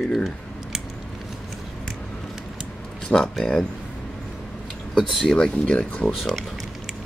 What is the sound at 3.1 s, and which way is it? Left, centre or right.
Speech, centre.